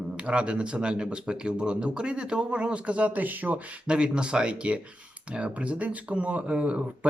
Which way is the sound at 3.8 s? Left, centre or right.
Centre.